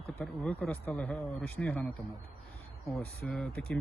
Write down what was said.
Використали ручний гранатомет. Ось таким.